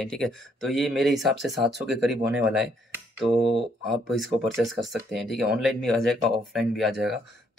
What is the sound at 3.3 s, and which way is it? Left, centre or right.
Speech, right.